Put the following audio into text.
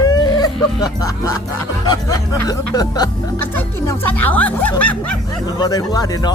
ก็ใส่กินของฉันเอา มันบ่ได้หัวเด้เนาะ